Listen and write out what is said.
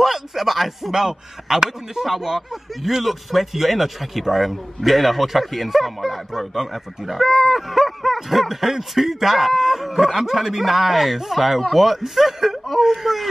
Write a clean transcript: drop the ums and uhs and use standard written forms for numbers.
What? But I smell. I went in the shower. You look sweaty. You're in a trackie, bro. You're in a whole trackie in summer. Like, bro, don't ever do that. Don't do that. Because I'm trying to be nice. Like, what? Oh my.